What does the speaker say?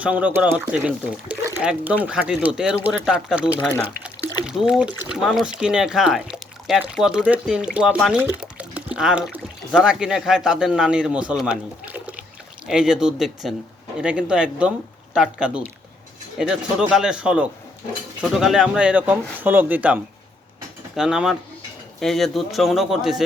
সংগ্রহ করা হচ্ছে কিন্তু একদম খাঁটি দুধ, এর উপরে টাটকা দুধ হয় না। দুধ মানুষ কিনে খায়, এক পোয়া দুধে 3 পোয়া পানি, আর যারা কিনে খায় তাদের নানির মুসলমানি। এই যে দুধ দেখছেন, এটা কিন্তু একদম টাটকা দুধ। এটা ছোটোকালের শলক, ছোটোকালে আমরা এরকম শলক দিতাম, কারণ আমার এই যে দুধ সংগ্রহ করতেছে।